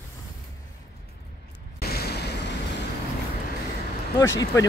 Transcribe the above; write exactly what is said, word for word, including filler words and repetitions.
Nos, itt vagyunk.